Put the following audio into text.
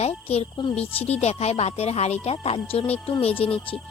কীরকম বিচড়ি দেখায় ভাতের হাঁড়িটা, তার জন্য একটু মেজে নিচ্ছি।